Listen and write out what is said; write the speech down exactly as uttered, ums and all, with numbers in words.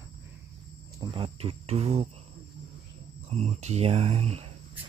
Tempat duduk, kemudian.